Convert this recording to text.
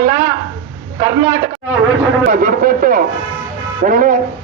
ಕರ್ನಾಟಕ ವರ್ಷಗಳ ದುಡ್ಡು ಕೊಟ್ಟು.